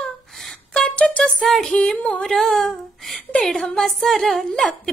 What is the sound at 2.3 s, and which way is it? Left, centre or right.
Speech, centre.